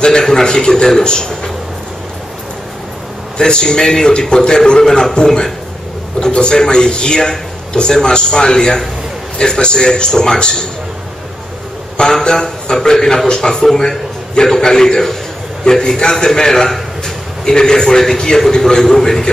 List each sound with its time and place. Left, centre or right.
0.2 s a man's voice: centre
3.3 s a man's voice: left
12.1 s a man's voice: left